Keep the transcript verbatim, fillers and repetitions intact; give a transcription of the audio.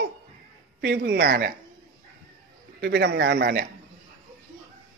พี่เพิ่งมาเนี่ย พี่ไปทำงานมาเนี่ย